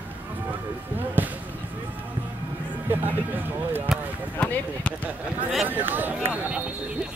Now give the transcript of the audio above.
Ja.